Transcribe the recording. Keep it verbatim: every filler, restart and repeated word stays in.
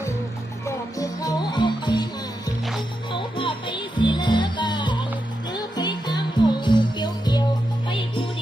ก็คือเขาเอาไปหา เขาพาไปสิเลอบางหรือไปทางหงเปียวเปียวไปผู้